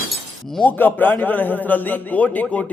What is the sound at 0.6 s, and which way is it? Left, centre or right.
A man's voice, left.